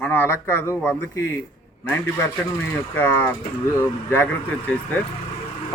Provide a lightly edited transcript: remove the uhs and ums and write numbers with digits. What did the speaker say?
మనం అలా కాదు, 100కి 90% మీ యొక్క జాగ్రత్త చేస్తే.